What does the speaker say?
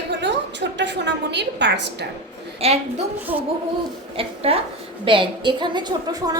হলো ছোট্ট সোনামণির পার্সটা, একদম হুবহু একটা ব্যাগ। এখানে ছোট্ট সোনা।